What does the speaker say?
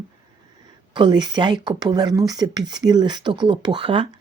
Коли Сяйко повернувся під свій листок лопуха,